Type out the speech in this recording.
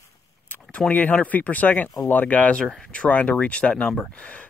2,800 feet per second, a lot of guys are trying to reach that number.